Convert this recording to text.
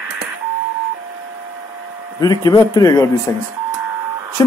Düdük gibi öttürüyor gördüyseniz. Şimdi